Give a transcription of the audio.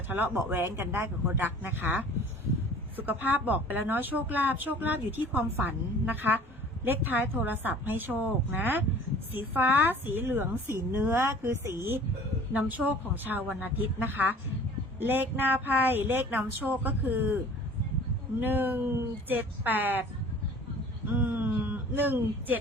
ทะเลาะเบาะแว้งกันได้กับคนรักนะคะ สุขภาพบอกไปแล้วเนาะโชคลาภโชคลาภอยู่ที่ความฝันนะคะ เลขท้ายโทรศัพท์ให้โชคนะ สีฟ้า สีเหลือง สีเนื้อคือสีนำโชคของชาววันอาทิตย์นะคะ เลขหน้าไพ่เลขนำโชคก็คือ 178 1 7